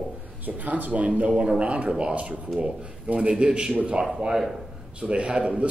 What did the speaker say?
So consequently, no one around her lost her cool. And when they did, she would talk quieter. So they had to listen.